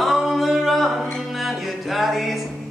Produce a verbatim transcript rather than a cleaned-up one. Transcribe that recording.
On the run and your daddy's.